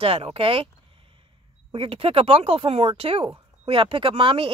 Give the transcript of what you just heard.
dead, okay? We have to pick up Uncle from work, too. We got to pick up Mommy.